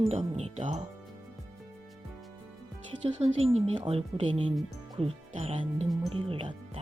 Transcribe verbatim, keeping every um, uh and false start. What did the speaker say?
한답니다. 체조 선생님의 얼굴에는 굴다란 눈물이 흘렀다.